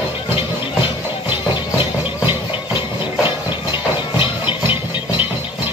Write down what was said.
(no speech)